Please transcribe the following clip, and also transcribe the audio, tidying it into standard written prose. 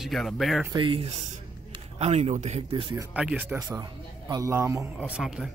You got a bear face. I don't even know what the heck this is. I guess that's a llama or something.